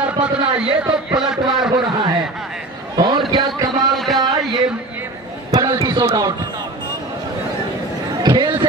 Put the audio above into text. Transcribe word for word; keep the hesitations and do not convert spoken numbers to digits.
पतना, ये तो पलटवार हो रहा है। और क्या कमाल का ये penalty shoot out खेल से।